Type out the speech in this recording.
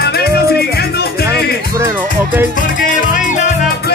Sin freno, ok. Porque baila la.